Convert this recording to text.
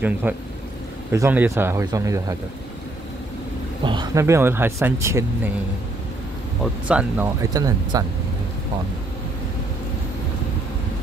快回送列车，回送列车的。哇，那边有一台3000呢，好赞哦！哎，真的很赞哦，画面。